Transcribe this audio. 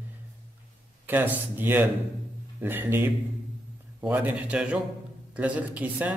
كاس ديال الحليب، وغادي نحتاجو 3 الكيسان.